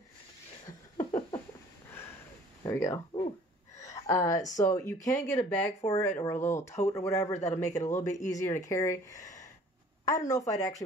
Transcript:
There we go. Ooh. So you can get a bag for it or a little tote or whatever that'll make it a little bit easier to carry. I don't know if I'd actually